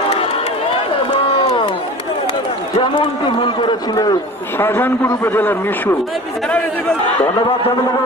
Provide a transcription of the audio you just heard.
এবং যেমনটি ভুল করেছিল শাহজাহানপুর উপজেলার মিশু। ধন্যবাদ।